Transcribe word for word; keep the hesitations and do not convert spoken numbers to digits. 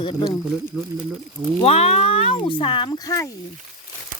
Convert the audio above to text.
ปิดเบิ่ง ลุ้นลุ้นลุ้นลุ้น ว้าวสามไข่